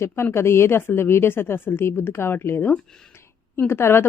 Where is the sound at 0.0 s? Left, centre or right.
Left.